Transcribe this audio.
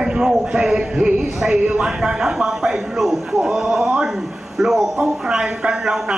ลูกเศรษฐี4 วันนะมาเป็นลูกคนลูกของใครกันเรานะ